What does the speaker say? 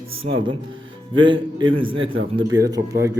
Çıktısını alın ve evinizin etrafında bir yere toprağa